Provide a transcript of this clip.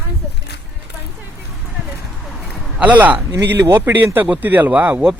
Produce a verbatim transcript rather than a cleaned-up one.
ಅಲ್ಲಲ್ಲ, ನಿಮಗೆ ಇಲ್ಲಿ O P D ಅಂತ ಗೊತ್ತಿದೆಯಲ್ವಾ? ಒ.